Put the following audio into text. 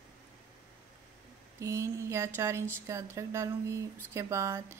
3 या 4 इंच का अदरक डालूँगी। उसके बाद।